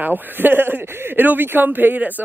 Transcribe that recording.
It'll become paid at some